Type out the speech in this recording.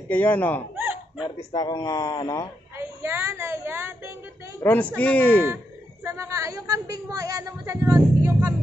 Kayo ano? May artista akong ano? Ayan, ayan. Thank you, thank you. Ronski. Sa mga, yung kambing mo, ano mo dyan, Ronski, yung kambing.